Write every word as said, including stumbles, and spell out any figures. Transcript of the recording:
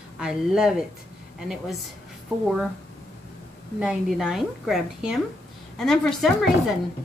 I love it. And it was four ninety-nine. Grabbed him. And then for some reason,